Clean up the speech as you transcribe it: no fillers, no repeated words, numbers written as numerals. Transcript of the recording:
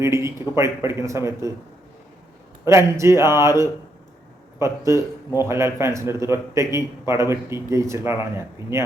ഡിഗ്രിക്കൊക്കെ പഠിക്കുന്ന സമയത്ത് ഒരു 5, 6, 10 മോഹൻലാൽ ഫാൻസിന്റെ അടുത്ത് ഒറ്റയ്ക്ക് പടവെട്ടി ജയിച്ചിട്ടുള്ള ആളാണ് ഞാൻ. പിന്നെ.